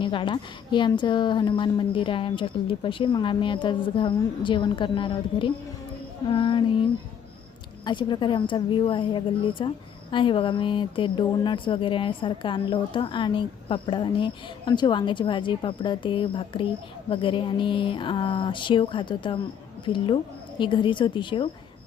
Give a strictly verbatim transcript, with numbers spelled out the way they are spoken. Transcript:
काढा. हे आमचं हनुमान मंदिर आहे आमच्या गल्लीपाशी. मग आम्ही आता जाऊन जेवण करणार आहोत घरी. आणि अशा प्रकारे आमचा व्ह्यू आहे या गल्लीचा आहे. बघा, मी ते डोनट्स वगैरे सारखं आणलं होतं आणि पापडं आणि आमची वांग्याची भाजी, पापडं, ते भाकरी वगैरे आणि शेव खात होता पिल्लू. ही घरीच होती शेव.